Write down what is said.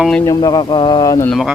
Ang inyong.